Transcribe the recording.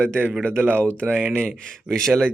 అయితే విడుదల అవుతున్నాయని విషయాలు.